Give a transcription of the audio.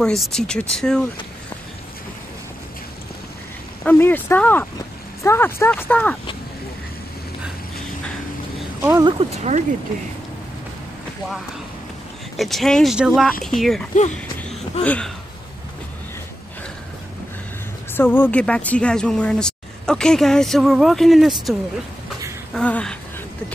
For his teacher too. Amir, stop. Stop, stop, stop. Oh, look what Target did. Wow. It changed a lot here. So we'll get back to you guys when we're in the store. Okay, guys, so we're walking in the store. The